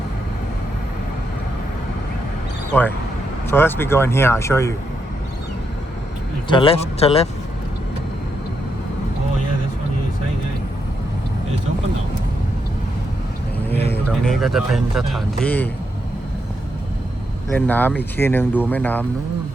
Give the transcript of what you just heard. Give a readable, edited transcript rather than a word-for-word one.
โอ้ย First we go in here, I'll show you. To left, to left. Oh yeah, that's what you were saying, eh? It's open now. นี่ตรงนี้ก็จะเป็นสถานที่ เล่นน้ำอีกที่หนึ่งดูแม่น้ำนู้น